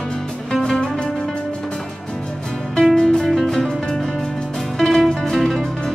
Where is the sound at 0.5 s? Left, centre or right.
Centre.